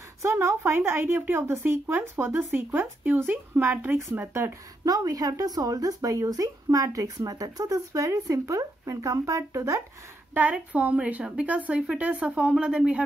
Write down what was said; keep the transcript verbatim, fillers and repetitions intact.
So now find the I D F T of the sequence for the sequence using matrix method. Now we have to solve this by using matrix method. So this is very simple when compared to that direct formulation, because if it is a formula, then we have